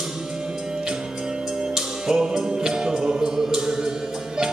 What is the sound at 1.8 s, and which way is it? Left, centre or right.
Music, centre.